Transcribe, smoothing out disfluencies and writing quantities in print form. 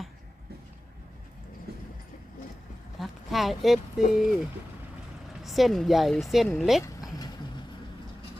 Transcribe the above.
ทักทาย FC เส้นใหญ่เส้นเล็ก